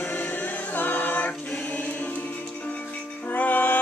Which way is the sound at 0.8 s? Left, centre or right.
Left.